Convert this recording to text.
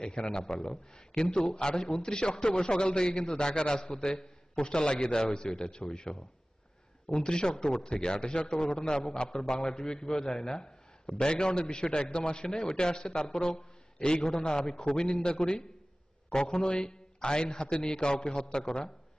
এখানে না পারলেও। কিন্তু 29শে অক্টোবর সকাল থেকে কিন্তু ঢাকা রাজপথে পোস্টার লাগিয়ে দেওয়া হয়েছে ওইটা ছবি সহ। 29শে অক্টোবর থেকে 28শে অক্টোবর ঘটনা, এবং আপনার বাংলা টিভি কিভাবে জানি না, ব্যাকগ্রাউন্ডের বিষয়টা একদম আসে নাই, ওইটা আসছে। তারপরেও এই ঘটনা আমি খুবই নিন্দা করি। কখনোই আইন হাতে নিয়ে কাউকে হত্যা করা।